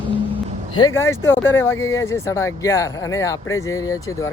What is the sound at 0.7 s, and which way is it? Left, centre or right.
Speech, centre.